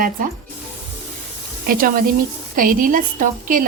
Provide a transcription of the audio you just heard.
याच्यामध्ये मी कैरीला स्टफ केलं.